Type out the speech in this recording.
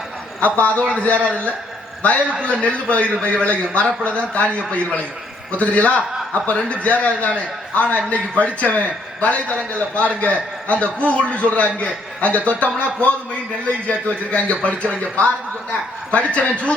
அப்ப அதோட சேராது இல்ல. வயலுக்குள்ள நெல் பயிர் விளையும், வரப்புல தான் தானிய பயிர் விளையும். ஒத்துக்கிறீங்களா? அப்ப ரெண்டும் சேராது தானே. ஆனா இன்னைக்கு படிச்சவன் வலைதளங்கள்ல பாருங்க, அந்த கூகுள்னு சொல்றாங்க, அங்க தொட்டோம்னா கோதுமையும் நெல்லையும் சேர்த்து வச்சிருக்காங்க. படிச்சவங்க பாருங்க சொன்ன படிச்சவன்.